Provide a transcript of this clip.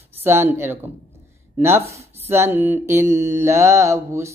সান এরকম, নাফসান ইল্লা।